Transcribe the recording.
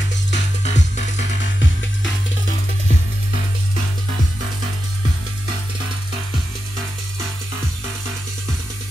(no speech)